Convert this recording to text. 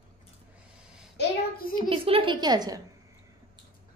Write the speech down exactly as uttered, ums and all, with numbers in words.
এইরকম কিসের? পিসগুলো ঠিকই আছে।